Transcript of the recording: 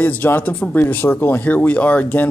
It's Jonathan from Breeder Circle, and here we are again